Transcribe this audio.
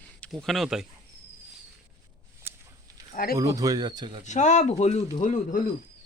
ওখানেও তাই। আরে হলুদ হয়ে যাচ্ছে গাছ। সব হলুদ হলুদ হলুদ।